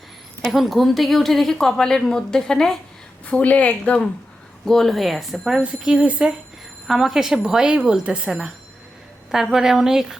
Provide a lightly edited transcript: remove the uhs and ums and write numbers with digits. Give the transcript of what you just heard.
এখন ঘুম থেকে উঠে দেখি কপালের মধ্যেখানে ফুলে একদম গোল হয়ে আছে। পরে বলছি কী হয়েছে, আমাকে সে ভয়েই বলতেছে না। তারপরে অনেক